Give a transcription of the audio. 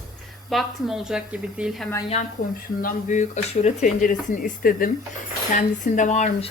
Baktım olacak gibi değil. Hemen yan komşumdan büyük aşure tenceresini istedim. Kendisinde varmış.